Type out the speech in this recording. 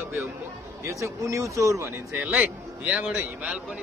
यो चाहिँ उन्यु चौर भनिन्छ यसलाई। यहाँबाट हिमाल पनि।